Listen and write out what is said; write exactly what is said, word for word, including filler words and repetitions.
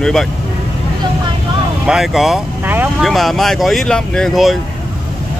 Nuôi bệnh. Mai có. Nhưng mà mai có ít lắm nên thôi.